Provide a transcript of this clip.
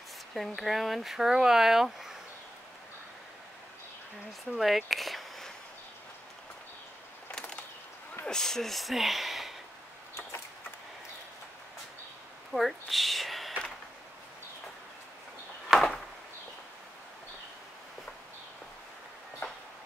It's been growing for a while. There's the lake. This is the porch.